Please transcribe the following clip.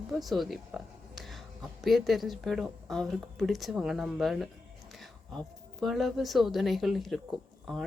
சோதிப்பார். அப்பயே தெரிஞ்சு போயிடும் அவருக்கு பிடிச்சவங்க நம்மன்னு. அவ்வளவு சோதனைகள் இருக்கும்.